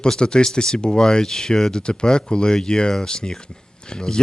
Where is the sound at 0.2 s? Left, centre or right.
Left.